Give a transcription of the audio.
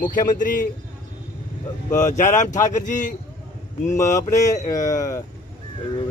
मुख्यमंत्री जयराम ठाकुर जी अपने।